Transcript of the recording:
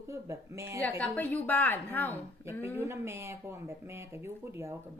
คือแบบแม่ อยากกลับไปอยู่บ้านเฮา อยากไปอยู่นำแม่พร้อมแบบแม่ก็อยู่ผู้เดียวก็